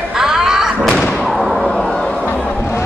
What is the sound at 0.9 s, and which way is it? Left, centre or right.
Thump, centre.